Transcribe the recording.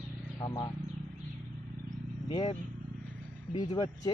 આમાં બે બીજ વચ્ચે.